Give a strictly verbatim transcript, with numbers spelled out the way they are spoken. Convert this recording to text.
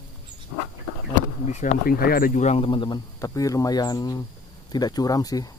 Di samping saya ada jurang teman-teman, tapi lumayan tidak curam sih.